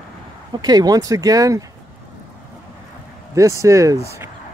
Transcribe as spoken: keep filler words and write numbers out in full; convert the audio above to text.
Okay, once again, this is